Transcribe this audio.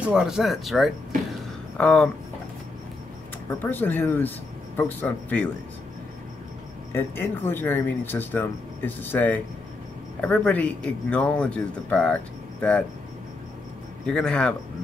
A lot of sense, right? For a person who's focused on feelings, an inclusionary meaning system is to say everybody acknowledges the fact that you're going to have